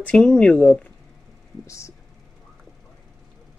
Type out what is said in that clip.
You'll go.